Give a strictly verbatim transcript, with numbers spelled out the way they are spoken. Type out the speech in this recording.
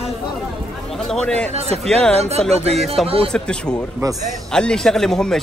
هلا هون سفيان صار له باسطنبول ست شهور بس. قال لي شغله مهمة.